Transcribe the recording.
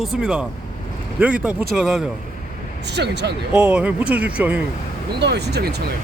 좋습니다. 여기 딱 붙여가 다녀. 진짜 괜찮은데요? 형 붙여주십시오, 형님. 농담이 진짜 괜찮아요.